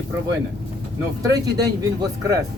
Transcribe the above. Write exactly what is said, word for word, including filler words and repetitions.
Провини. Но в третій день Він воскрес.